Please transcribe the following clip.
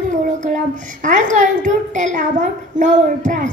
Gurukulam. I am going to tell about Nobel Prize.